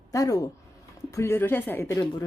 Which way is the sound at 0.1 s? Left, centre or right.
Left.